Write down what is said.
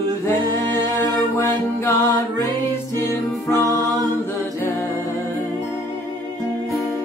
There when God raised him from the dead?